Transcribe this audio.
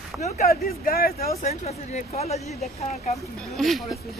Look at these guys, they're also interested in ecology. They can't come to view the forest with